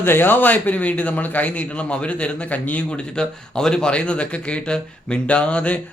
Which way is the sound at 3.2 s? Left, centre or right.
Centre.